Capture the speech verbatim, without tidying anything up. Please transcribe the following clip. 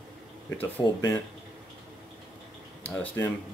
It's a full bent uh, stem.